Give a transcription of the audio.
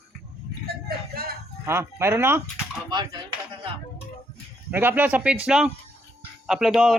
Ha? Mayroon na? Nag-upload sa page lang. Upload ako.